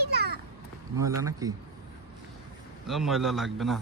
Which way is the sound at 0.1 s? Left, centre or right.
Right.